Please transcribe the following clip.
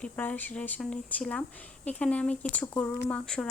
Preparation নিচ্ছিলাম। এখানে আমি কিছু গরুর মাংস।